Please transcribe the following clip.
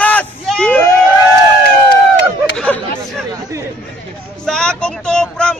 Sa akong to from